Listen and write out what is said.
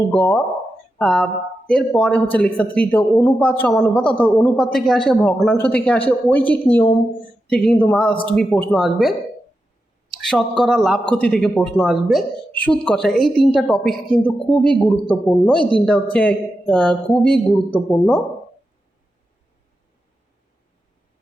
গ। এরপরে হচ্ছে লেকচার 3-তে অনুপাত সমানুপাত, অর্থাৎ অনুপাত থেকে আসে, ভগ্নাংশ থেকে আসে, ঐকিক নিয়ম থেকে কিন্তু মাস্ট বি প্রশ্ন আসবে, শতকরা লাভ ক্ষতি থেকে প্রশ্ন আসবে, সুদ কষা, এই তিনটা টপিক কিন্তু খুবই গুরুত্বপূর্ণ। এই তিনটা হচ্ছে খুবই গুরুত্বপূর্ণ।